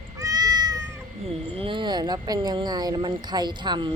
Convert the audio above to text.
เนี่ยแล้วเป็นยังไงแล้วมันใครทำ